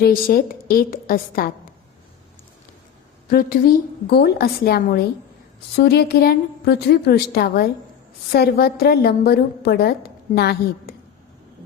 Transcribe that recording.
रेषेत येत असतात. पृथ्वी गोल असल्यामुळे सूर्यकिरण पृथ्वीपृष्ठावर सर्वत्र लंबरूप पडत नाहीत.